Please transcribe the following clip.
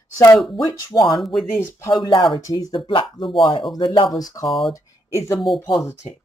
So which one with these polarities, the black, the white, of the Lovers card, is the more positive?